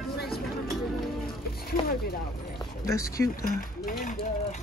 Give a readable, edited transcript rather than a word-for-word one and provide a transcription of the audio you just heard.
It's $200. That's cute though.